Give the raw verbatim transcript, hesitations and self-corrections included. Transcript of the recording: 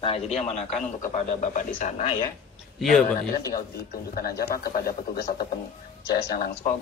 Nah, jadi amanahkan untuk kepada Bapak di sana ya. Eh, Iya, Pak. Nanti kan tinggal ditunjukkan aja, Pak, kepada petugas ataupun C S yang langsung, Pak.